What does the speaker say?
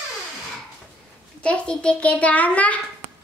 Mitä sitten tekee?